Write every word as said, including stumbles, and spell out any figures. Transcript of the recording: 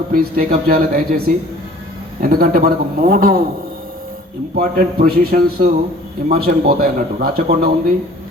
Please take up చేయాలి దయచేసి. ఎందుకంటే మనకు మూడు important processions immersion పోతాయి అన్నట్టు. రాచకొండ ఉంది.